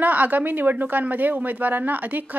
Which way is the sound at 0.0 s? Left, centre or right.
Right.